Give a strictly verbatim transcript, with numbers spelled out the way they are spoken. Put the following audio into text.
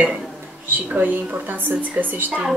Și că e important să-ți găsești.